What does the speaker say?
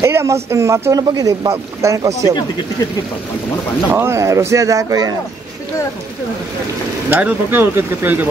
ଏଇଟା ମାଛ ଗୁଣ୍ଡ ପକେଇଦେ, ତାହେଲେ କଷି ହବ। ଟିକେ ଟିକେ ଟିକେ। ହଁ, ରୋଷେଇଆ ଯାହା କହିବା। ଡାଇରେକ୍ଟ ପକେଇବ କେତେ?